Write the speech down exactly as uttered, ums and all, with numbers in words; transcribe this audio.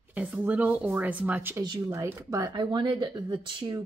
As little or as much as you like, but I wanted the two